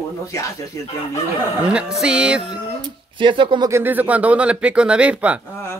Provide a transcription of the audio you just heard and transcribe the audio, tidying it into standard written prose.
No se hace así entre amigos. Sí, sí, eso es como quien dice cuando uno le pica una avispa. Ah.